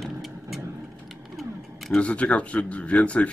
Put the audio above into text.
Jestem ciekaw, czy więcej.